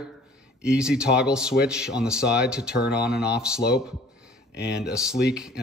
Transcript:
Easy toggle switch on the side to turn on and off slope, and a sleek